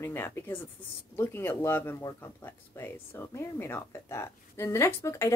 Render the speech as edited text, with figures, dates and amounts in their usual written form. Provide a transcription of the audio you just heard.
That because it's looking at love in more complex ways, so it may or may not fit that. Then the next book I